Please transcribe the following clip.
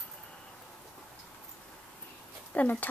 Gonna